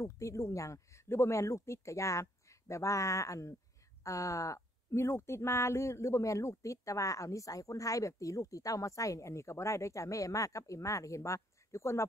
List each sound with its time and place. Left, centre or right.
0.0 s speech: left
1.0 s speech: left